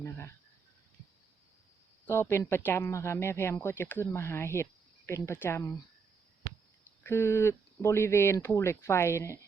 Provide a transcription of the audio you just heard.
นะคะ ก็เป็นประจำนะคะแม่แพมก็จะขึ้นมาหาเห็ดเป็นประจำ คือบริเวณภูเหล็กไฟเนี่ย